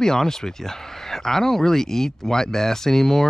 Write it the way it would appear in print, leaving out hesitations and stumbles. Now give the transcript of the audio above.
Be honest with you, I don't really eat white bass anymore.